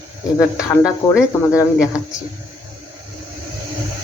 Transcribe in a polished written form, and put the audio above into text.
এবার ঠান্ডা করে তোমাদের আমি দেখাচ্ছি।